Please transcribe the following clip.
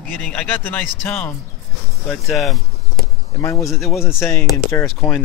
I got the nice tone, but mine wasn't. It wasn't saying in Ferrous Coin.